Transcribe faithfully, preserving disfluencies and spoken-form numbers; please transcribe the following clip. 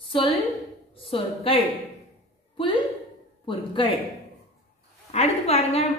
சொல் சொற்கள், புல் புற்கள். அடுத்து பாருங்க.